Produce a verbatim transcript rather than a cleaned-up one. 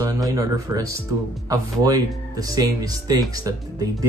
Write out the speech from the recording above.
No, in order for us to avoid the same mistakes that they did.